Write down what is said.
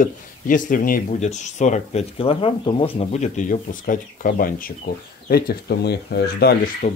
Если в ней будет 45 килограмм, то можно будет ее пускать к кабанчику. Этих-то мы ждали, чтобы